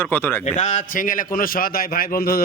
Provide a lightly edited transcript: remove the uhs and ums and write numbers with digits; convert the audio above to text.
কত রাখবেন? এটা ছেঙ্গেলে কোনো সদ হয় ভাই বন্ধু।